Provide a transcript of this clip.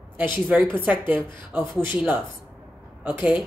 And she's very protective of who she loves. Okay?